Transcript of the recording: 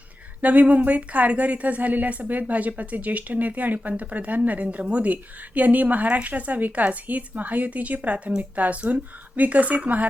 नवी मुंबईत खारघर इथं झालेल्या सभेत भाजपाचे ज्येष्ठ नेते आणि पंतप्रधान नरेंद्र मोदी यांनी महाराष्ट्राचा विकास हीच महायुतीची प्राथमिकता असून विकसित महाराष्ट्र.